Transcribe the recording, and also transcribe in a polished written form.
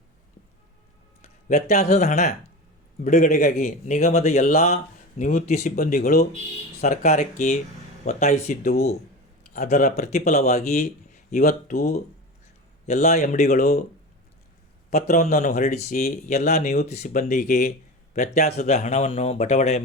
ವ್ಯತ್ಯಾಸದ ಹಣ ಬಿಡುಗಡೆಗಾಗಿ ನಿಗಮದ ಎಲ್ಲ ನಿವೃತ್ತಿ ಸಿಬ್ಬಂದಿಗಳು ಸರ್ಕಾರಕ್ಕೆ ಒತ್ತಾಯಿಸಿದ್ದವು. ಅದರ ಪ್ರತಿಫಲವಾಗಿ ಇವತ್ತು ಎಲ್ಲ MDಗಳು ಪತ್ರವನ್ನು ಹೊರಡಿಸಿ ಎಲ್ಲ ನಿವೃತ್ತಿ ಸಿಬ್ಬಂದಿಗೆ ವ್ಯತ್ಯಾಸದ ಹಣವನ್ನು ಬಟವಾಡೆ.